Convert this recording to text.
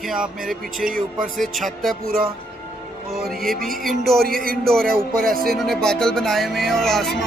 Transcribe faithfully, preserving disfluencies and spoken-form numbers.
आप मेरे पीछे ये ऊपर से छत है पूरा, और ये भी इंडोर, ये इंडोर है। ऊपर ऐसे इन्होंने बादल बनाए हुए हैं और आसमान।